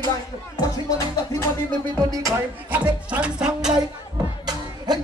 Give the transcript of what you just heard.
Line. Watching money, dirty money, me do the crime. Connection song like.